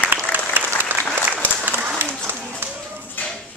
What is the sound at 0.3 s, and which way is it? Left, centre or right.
Applause, right.